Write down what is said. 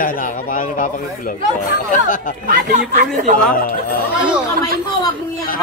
Nakakapaano papang-vlog. Iipunin, di ba? Yung kamay mo, wag mo yan.